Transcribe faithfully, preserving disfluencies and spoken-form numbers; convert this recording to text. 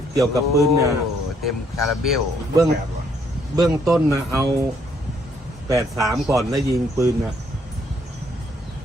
เกี่ยวกับปืนนะ โอ้เต็มคาราเบล เบื้อง เบื้องต้นนะเอาแปดสามก่อนนะยิงปืนนะ